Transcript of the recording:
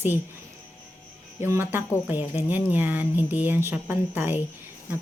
Yung mata ko kaya ganyan yan, hindi yan siya pantay.